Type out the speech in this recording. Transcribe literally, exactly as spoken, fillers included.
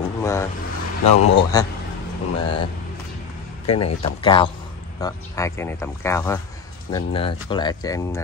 Cũng uh, non mùa ha, nhưng mà cái này tầm cao đó, hai cây này tầm cao ha, nên uh, có lẽ cho em.